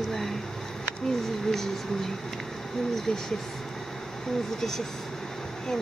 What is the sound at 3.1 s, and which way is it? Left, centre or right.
Speech, left.